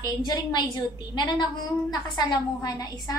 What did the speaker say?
During my duty, meron akong nakasalamuha na isang